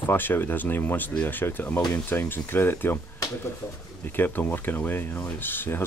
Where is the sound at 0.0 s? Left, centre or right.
Left.